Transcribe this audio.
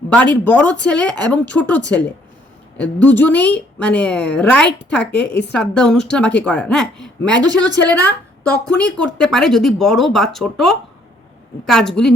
বাড়ির বড় ছেলে এবং ছোট ছেলে দুজনেই মানে রাইট থাকে এই শ্রাদ্ধ অনুষ্ঠান বাকি করার। হ্যাঁ, মেজো সেজো ছেলেরা তখনই করতে পারে যদি বড় বা ছোট কাজগুলি।